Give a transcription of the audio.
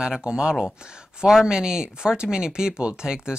Mathematical model. Far too many people take this